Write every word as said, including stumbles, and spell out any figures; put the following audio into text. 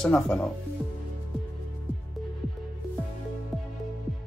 Enough.